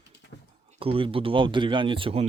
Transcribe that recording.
Коли будував дерев'яні, цього не.